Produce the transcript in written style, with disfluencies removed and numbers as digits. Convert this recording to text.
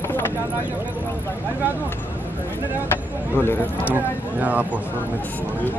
ले रहे यहाँ आप।